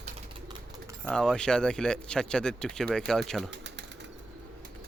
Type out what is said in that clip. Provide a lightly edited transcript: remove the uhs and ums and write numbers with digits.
Ha, aşağıdakiler çat çat ettikçe belki alçalır.